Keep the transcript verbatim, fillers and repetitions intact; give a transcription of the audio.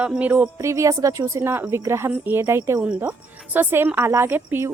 మీరు ప్రీవియస్గా చూసిన విగ్రహం ఏదైతే ఉందో, సో సేమ్ అలాగే.